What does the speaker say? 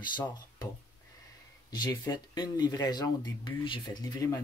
Le sors pas. J'ai fait une livraison au début, j'ai fait livrer ma